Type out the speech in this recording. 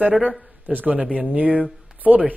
Editor, there's going to be a new folder.